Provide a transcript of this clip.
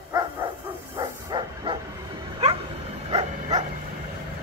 (no speech)